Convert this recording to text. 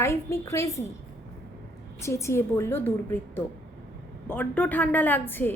Drive me crazy, চেঁচিয়ে বলল দুর্বৃত্ত। বড্ড ঠান্ডা লাগছে।